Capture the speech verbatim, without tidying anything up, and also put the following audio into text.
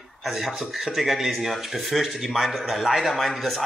Also ich habe so Kritiker gelesen, ja, ich befürchte, die meinen, oder leider meinen die das.